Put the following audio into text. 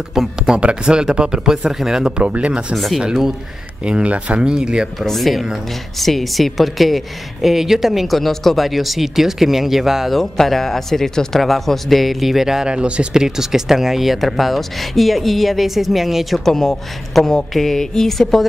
Como para que salga el tapado, pero puede estar generando problemas en la salud, en la familia, problemas, ¿no? Sí, sí, porque yo también conozco varios sitios que me han llevado para hacer estos trabajos de liberar a los espíritus que están ahí atrapados y a veces me han hecho como que, y se podrá.